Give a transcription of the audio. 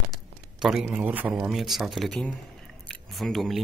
طريق من غرفة 439 فندق.